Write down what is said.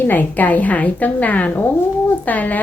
ไหนไกลหายตั้งนาน โอ้ตายแล้ว